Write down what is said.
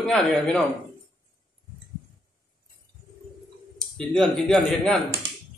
งานนี่แหละพี่น้อง สิ้นเดือน สิ้นเดือนเฮ็ดงาน